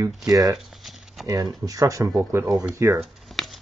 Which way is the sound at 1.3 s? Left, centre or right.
Right.